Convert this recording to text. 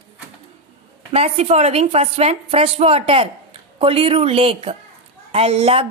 Match the following. First one, fresh water, Kolleru Lake, a